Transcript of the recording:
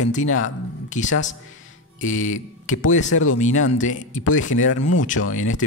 Argentina quizás que puede ser dominante y puede generar mucho en este